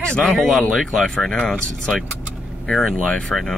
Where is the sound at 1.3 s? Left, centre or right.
Centre.